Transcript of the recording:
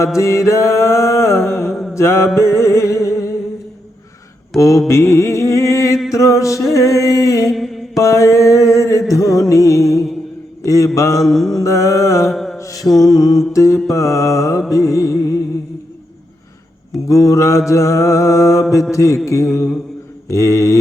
হাজিরা যাবে। পবিত্র সেই পায়ের ধ্বনি এ বান্দা শুনতে পাবে। গোরা যাবে থেকেও এ।